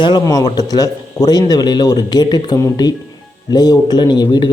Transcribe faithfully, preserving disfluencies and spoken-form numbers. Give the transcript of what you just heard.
சேலம் மாவட்டத்தில் குறைந்த விலையில் ஒரு கேட்டட் கம்யூனிட்டி லேஅவுட்டில் நீங்கள் வீடு.